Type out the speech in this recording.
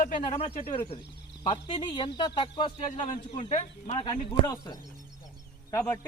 ఏంటంటే మన చెట్టు పెరుగుతుంది. పత్తిని ఎంత తక్కువ స్టేజ్లో పెంచుకుంటే మనకు అన్ని కూడా వస్తుంది. కాబట్టి.